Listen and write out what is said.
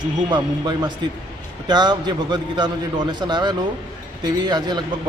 જુહુમાં, મુંબઈમાં સ્થિત, ત્યાં જે ભગવદ્ ગીતાનું જે ડોનેશન આવેલું તેવી આજે લગભગ.